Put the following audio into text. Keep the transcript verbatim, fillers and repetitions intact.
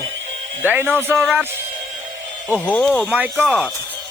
ไดโนเสาร์ โอ้โห my god.